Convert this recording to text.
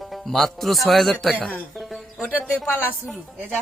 মাত্র 6000 টাকা। হ্যাঁ, ওটাতে পালা শুরু। এই যে।